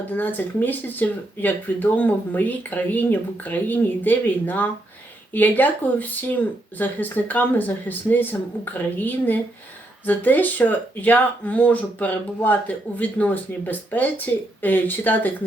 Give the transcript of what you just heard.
11 місяців, як відомо, в моїй країні, в Україні йде війна. І я дякую всім захисникам і захисницям України за те, що я можу перебувати у відносній безпеці, читати книги.